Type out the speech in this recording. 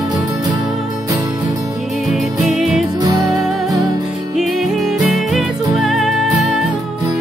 It is well, it is well.